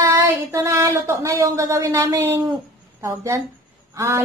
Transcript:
Ay, ito na, luto na yung gagawin naming, tawag dyan,